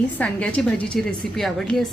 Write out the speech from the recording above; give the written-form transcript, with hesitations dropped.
सांडग्याची भाजीची रेसिपी आवडली असेल.